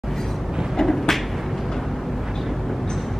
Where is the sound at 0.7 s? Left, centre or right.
Centre.